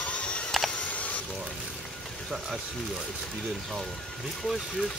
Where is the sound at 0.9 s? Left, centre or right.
Left.